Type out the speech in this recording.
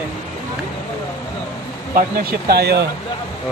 Partnership tayo.